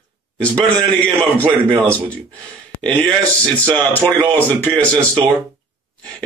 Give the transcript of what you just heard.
It's better than any game I've ever played, to be honest with you. And yes, it's $20 in the PSN store.